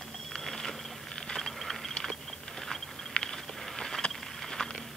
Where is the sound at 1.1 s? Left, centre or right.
Centre.